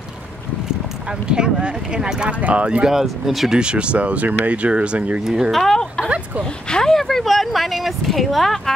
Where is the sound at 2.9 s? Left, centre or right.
Centre.